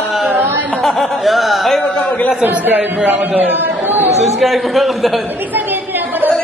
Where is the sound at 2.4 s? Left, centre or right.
Right.